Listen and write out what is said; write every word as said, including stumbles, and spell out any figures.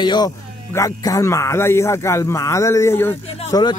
Yo, calmada, hija, calmada, le dije yo. Solo.